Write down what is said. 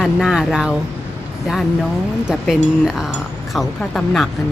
านหน้าเรา ด้านโน้นจะเป็น เขาพระตำหนัก